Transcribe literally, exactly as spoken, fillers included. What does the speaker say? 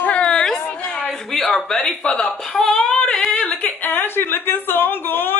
Hers. Guys, we are ready for the party. Look at Ashley looking so good.